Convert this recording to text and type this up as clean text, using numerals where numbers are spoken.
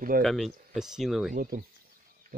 Камень осиновый. В этом.